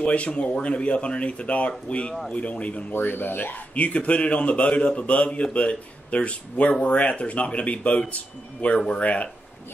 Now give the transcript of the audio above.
Situation where we're going to be up underneath the dock, we don't even worry about it. You could put it on the boat up above you, but there's where we're at, there's not going to be boats where we're at.